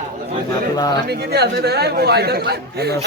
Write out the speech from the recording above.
आपला.